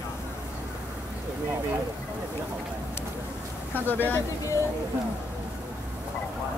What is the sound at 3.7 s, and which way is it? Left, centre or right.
Speech, left.